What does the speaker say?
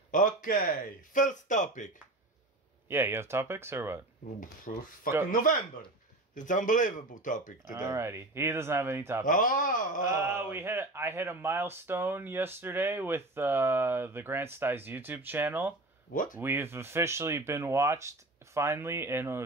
Okay, first topic. Yeah, you have topics or what? Fucking November. It's unbelievable topic today. Alrighty. He doesn't have any topics. Oh. I hit a milestone yesterday with the Grant Styes YouTube channel. What? We've officially been watched finally in